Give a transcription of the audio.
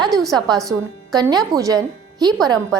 दिवसापासून कन्यापूजन ही परंपरा.